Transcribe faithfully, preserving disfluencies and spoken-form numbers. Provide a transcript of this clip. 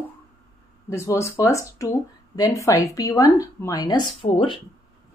This was first two, then five P one minus four.